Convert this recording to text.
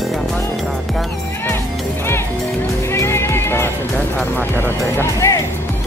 Siapa diberangkatkan jam 5.39 Armada Roto Indah.